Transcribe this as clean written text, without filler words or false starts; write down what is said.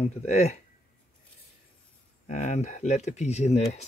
To there, and let the peas in there.